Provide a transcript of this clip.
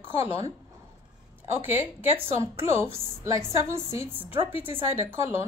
Colon. Okay, get some cloves, like 7 seeds, drop it inside the colon.